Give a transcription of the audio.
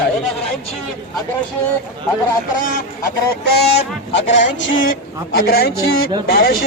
1080, 1100, 1111, 1151, 1180, 1180, 1200.